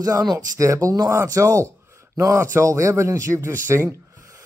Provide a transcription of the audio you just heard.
Are not stable, not at all. Not at all. The evidence you've just seen.